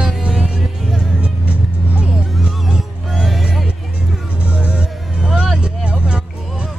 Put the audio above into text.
Oh yeah. Oh yeah, okay.